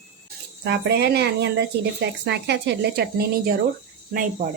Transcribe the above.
તો આપણે હે ને આની અંદર ચીલી ફ્લેક્સ નાખ્યા છે, એટલે ચટણીની જરૂર નહીં પડે.